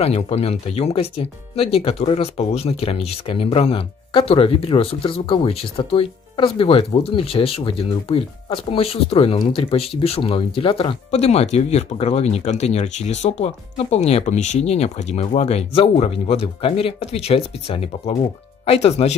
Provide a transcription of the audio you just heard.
Ранее упомянутой емкости, на дне которой расположена керамическая мембрана, которая, вибрируя с ультразвуковой частотой, разбивает воду в мельчайшую водяную пыль, а с помощью встроенного внутри почти бесшумного вентилятора поднимает ее вверх по горловине контейнера через сопло, наполняя помещение необходимой влагой. За уровень воды в камере отвечает специальный поплавок. А это значит,